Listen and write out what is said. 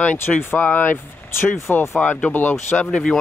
925 245 007 if you want.